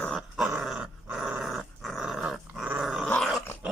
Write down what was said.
(no speech)